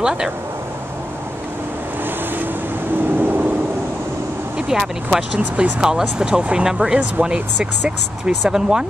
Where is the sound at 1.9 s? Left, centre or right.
Right.